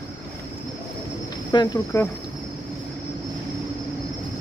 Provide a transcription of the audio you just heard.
Pentru că